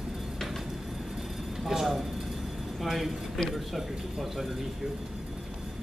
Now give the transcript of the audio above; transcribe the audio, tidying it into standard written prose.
Yes, sir. My favorite subject is what's underneath you.